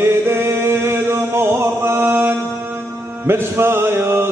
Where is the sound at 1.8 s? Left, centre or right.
Right.